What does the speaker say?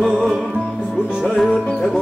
Slučaju te.